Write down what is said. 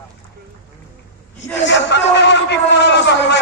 इथे सत्यवादी.